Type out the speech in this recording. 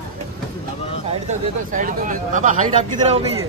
Side तो दे दो, side तो दे दो। बाबा हाइट आपकी तरह हो गई है।